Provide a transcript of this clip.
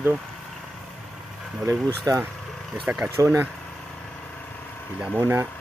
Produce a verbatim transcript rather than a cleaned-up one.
No le gusta esta cachona y la mona.